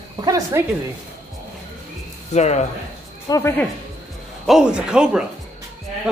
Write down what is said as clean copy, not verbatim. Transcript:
What kind of snake is he? Is there a... Oh, right here. Oh, it's a cobra.